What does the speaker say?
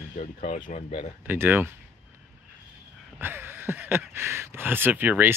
Dirty cars run better. They do. Plus, if you're racing.